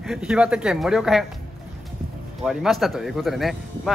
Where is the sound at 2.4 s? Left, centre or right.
Centre.